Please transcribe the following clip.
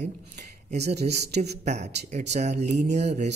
Is a resistive patch. It's a linear.